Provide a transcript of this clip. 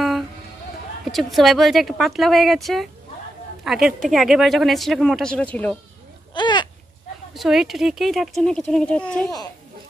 কিছু সবাই বলছে একটু পাতলা হয়ে গেছে আগের থেকে। আগের বার যখন এসেছিল একটু মোটা সোটা ছিল। শরীরটা ঠিকই থাকছে না, কিছু না কিছু হচ্ছে।